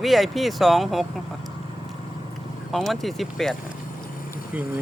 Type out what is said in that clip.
VIP 26ค่ะของวันที่18ค่ะ ที่